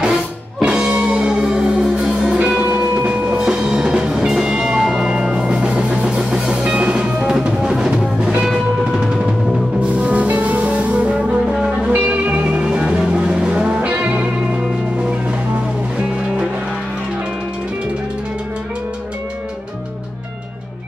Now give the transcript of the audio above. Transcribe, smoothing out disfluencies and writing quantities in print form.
(no speech)